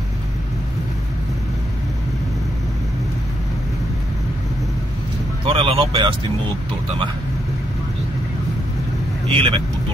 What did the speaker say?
Todella nopeasti muuttuu tämä ilme, kun